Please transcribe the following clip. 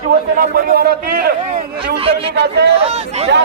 शिवसेना परिवारातील शिवसैनिक असेल.